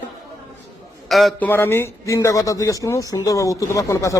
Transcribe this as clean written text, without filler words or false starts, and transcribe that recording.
তোমার আমি তিনটা কথা জিজ্ঞেস করবো, সুন্দরভাবে উত্তর দেবা, কোনো কথা।